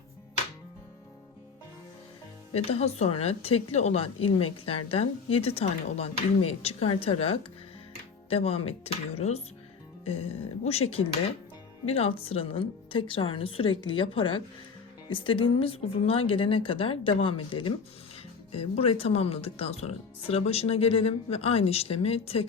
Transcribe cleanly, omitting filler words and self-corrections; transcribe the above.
Ve daha sonra tekli olan ilmeklerden 7 tane olan ilmeği çıkartarak devam ettiriyoruz. Bu şekilde bir alt sıranın tekrarını sürekli yaparak istediğimiz uzunluğa gelene kadar devam edelim. Burayı tamamladıktan sonra sıra başına gelelim ve aynı işlemi tekrar.